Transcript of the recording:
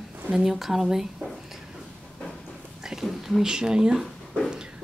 The new colorway. Okay, let me show you.